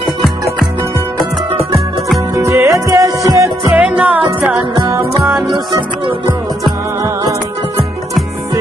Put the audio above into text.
যে দেশে চেনা জানা মানুষগুলো নাই।